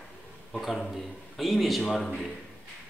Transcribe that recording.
わかるんで、いいイメージはあるんで。